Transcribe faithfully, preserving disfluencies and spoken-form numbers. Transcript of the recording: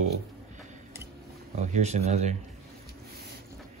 Oh, here's another.